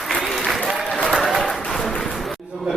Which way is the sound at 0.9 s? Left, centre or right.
Left.